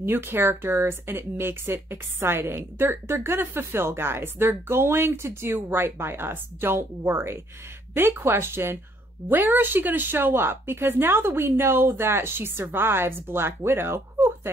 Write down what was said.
New characters, and it makes it exciting. They're going to fulfill, guys. They're going to do right by us. Don't worry. Big question, where is she going to show up? Because now that we know that she survives Black Widow, whew,